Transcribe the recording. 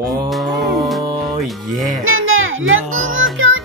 おー、イエー。ねえねえ、煉獄。